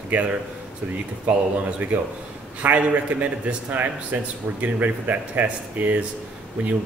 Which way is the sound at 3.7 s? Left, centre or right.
Right.